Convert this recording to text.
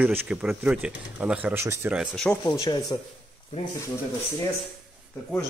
Жирочкой протрете, она хорошо стирается. Шов получается, в принципе, вот этот срез такой же.